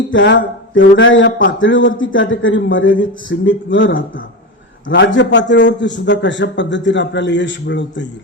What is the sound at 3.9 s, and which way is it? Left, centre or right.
Speech, left.